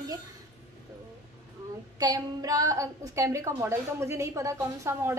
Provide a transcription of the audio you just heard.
तो कैमरा, उस कैमरे का मॉडल तो मुझे नहीं पता कौन सा मॉडल।